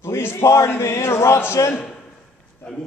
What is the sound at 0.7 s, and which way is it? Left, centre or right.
Speech, left.